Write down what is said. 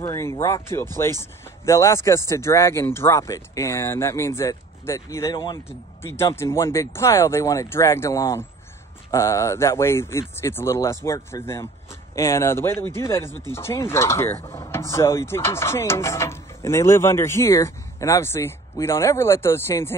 Rock to a place, they'll ask us to drag and drop it. And that means that they don't want it to be dumped in one big pile. They want it dragged along. That way it's a little less work for them. And the way that we do that is with these chains right here. So you take these chains and they live under here. And obviously we don't ever let those chains